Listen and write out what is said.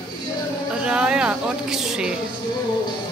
Raja otkiše.